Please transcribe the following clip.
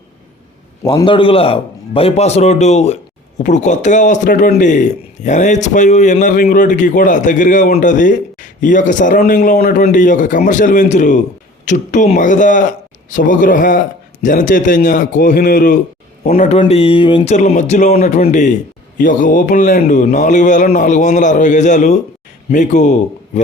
100 అడుగుల bypass road, ఇప్పుడు కొత్తగా వస్తున్నటువంటి NH 5 inner ring రోడ్డుకి కూడా దగ్గరగా ఉంటుంది. ఈ యొక్క సరౌండింగ్లో ఉన్నటువంటి ఈ యొక్క కమర్షియల్ వెంచరు చుట్టూ మగధ, శుభగృహ, జనచైతన్య, కోహినూరు ఉన్నటువంటి ఈ వెంచర్ల మధ్యలో ఉన్నటువంటి ఈ యొక్క ఓపెన్ ల్యాండ్ 4460 గజాలు మీకు.